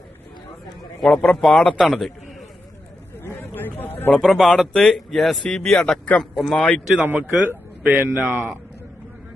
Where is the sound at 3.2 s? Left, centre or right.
Left.